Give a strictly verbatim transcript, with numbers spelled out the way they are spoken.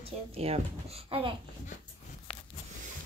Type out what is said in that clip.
Yep. Okay.